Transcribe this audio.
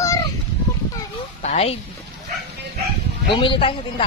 5. Bumili tayo sa tindahan.